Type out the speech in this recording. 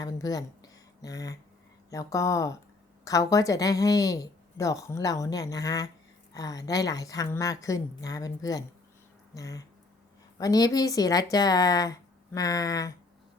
เพื่อนๆนะแล้วก็เขาก็จะได้ให้ดอกของเราเนี่ยนะคะ ได้หลายครั้งมากขึ้นนะเพื่อนๆนะ วันนี้พี่ศรีรัตน์จะมา